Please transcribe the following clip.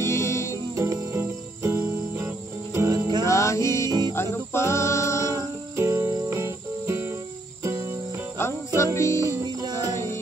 At kahit ano pa ang sabihin nila'y.